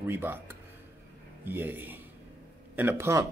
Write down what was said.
Reebok. Yay. And the pump.